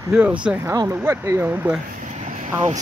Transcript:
You know what I'm saying? I don't know what they on, but I'll